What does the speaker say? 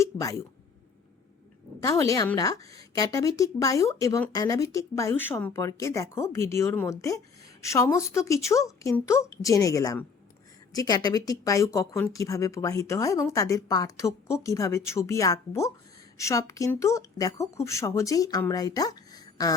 বায়ু। তাহলে আমরা ক্যাটাবেটিক বায়ু এবং অ্যানাবেটিক বায়ু সম্পর্কে দেখো ভিডিওর মধ্যে সমস্ত কিছু কিন্তু জেনে গেলাম, যে ক্যাটাবেটিক বায়ু কখন কিভাবে প্রবাহিত হয় এবং তাদের পার্থক্য কিভাবে ছবি আঁকবো, সব কিন্তু দেখো খুব সহজেই আমরা এটা।